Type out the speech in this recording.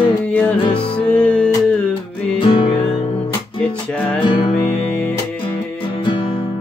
Yarası bir gün geçer mi?